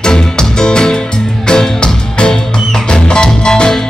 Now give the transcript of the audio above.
(no speech)